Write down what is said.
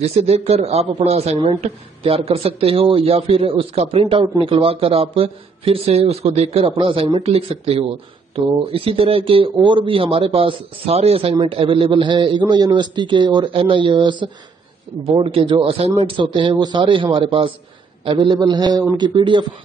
जिसे देखकर आप अपना असाइनमेंट तैयार कर सकते हो या फिर उसका प्रिंट आउट निकलवा कर आप फिर से उसको देखकर अपना असाइनमेंट लिख सकते हो। तो इसी तरह के और भी हमारे पास सारे असाइनमेंट अवेलेबल हैं। इग्नू यूनिवर्सिटी के और NIOS board के जो असाइनमेंट्स होते हैं वो सारे हमारे पास अवेलेबल हैं। उनकी PDF।